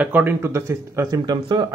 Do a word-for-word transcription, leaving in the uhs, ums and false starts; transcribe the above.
According to the uh, symptoms.